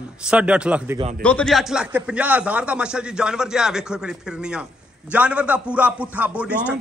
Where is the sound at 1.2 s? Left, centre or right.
Centre.